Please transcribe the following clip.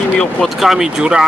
Takimi opłotkami, dziurami.